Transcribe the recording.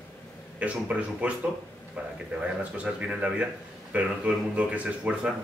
Es un presupuesto para que te vayan las cosas bien en la vida, pero no todo el mundo que se esfuerza.